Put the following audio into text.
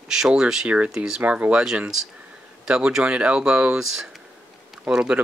Shoulders here at these Marvel Legends. Double jointed elbows, a little bit of